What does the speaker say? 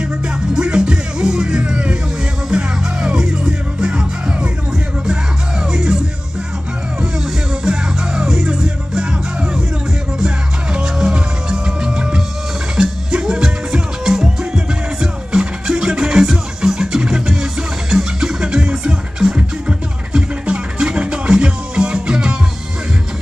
About. We don't care who it is. We don't hear about. We just hear about. We don't hear about. We just hear about. We don't hear about. We just hear about. We don't hear about. Keep them hands up. Keep them hands up. Keep them hands up. Keep them hands up. Keep them hands up. Keep them up. Keep them up. Keep them up, y'all.